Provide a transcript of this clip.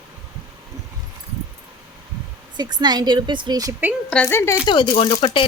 690 rupees free shipping. Present అయితే ఇదిగోండి ఒక 10.